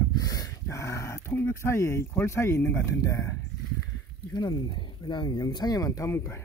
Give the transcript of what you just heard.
야, 통벽 사이에, 골 사이에 있는 것 같은데, 이거는 그냥 영상에만 담을 거야.